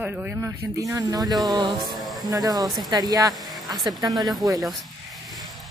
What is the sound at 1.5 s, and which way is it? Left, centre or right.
Speech, right.